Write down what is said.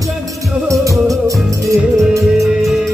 장동네.